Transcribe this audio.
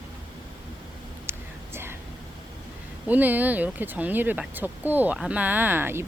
자, 오늘 이렇게 정리를 마쳤고 아마.